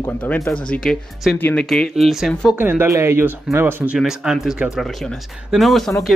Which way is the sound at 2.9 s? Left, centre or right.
Right.